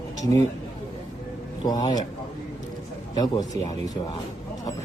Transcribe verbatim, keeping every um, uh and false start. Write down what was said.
ဒီနေ့သွားရဲ့လက်ကော်ဆရာလေးဆိုတာ။